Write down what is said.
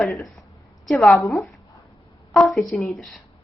Varırız. Cevabımız A seçeneğidir.